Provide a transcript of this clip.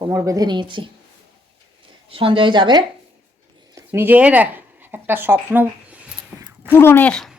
কোমর বেঁধে নিয়েছি। সঞ্জয় যাবে নিজের একটা স্বপ্ন পূরণের।